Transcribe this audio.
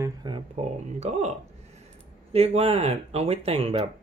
ครับผมก็ เรียกว่าเอาไว้แต่งแบบ